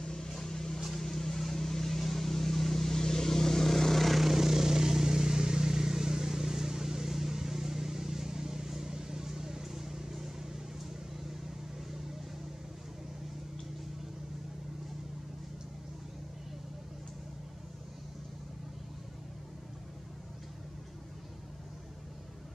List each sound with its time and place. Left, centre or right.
0.0 s vehicle: centre
4.3 s vehicle: centre